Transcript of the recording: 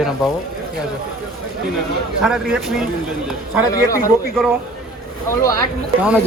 ભાવો ક્યાં છે? 37 21, 37 21, ગોપી કરો. 3.